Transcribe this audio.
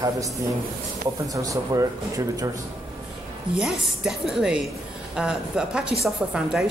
Harvesting open source software contributors? Yes, definitely. The Apache Software Foundation.